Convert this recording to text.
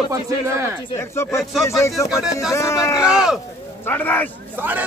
125 125 125 10 रुपए किलो। 10.5।